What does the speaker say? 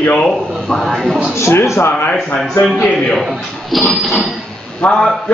由磁场来产生电流，它。